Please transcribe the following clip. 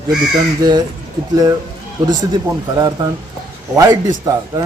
जे भितर जे कितले परिस्थिती पळोवन खऱ्या अर्थान वायट दिसता, कारण.